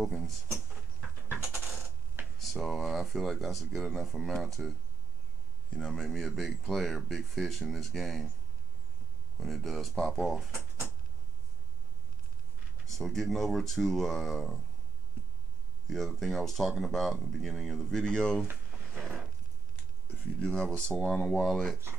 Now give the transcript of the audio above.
Tokens. So I feel like that's a good enough amount to, you know, make me a big player, big fish in this game when it does pop off. So getting over to the other thing I was talking about in the beginning of the video, if you do have a Solana wallet,